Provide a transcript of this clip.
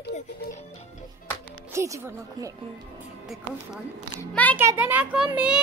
Gente, vou lá comer. Tô com fome. Mãe, cadê minha comida?